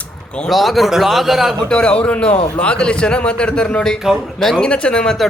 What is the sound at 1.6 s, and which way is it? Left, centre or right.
A man's voice, centre.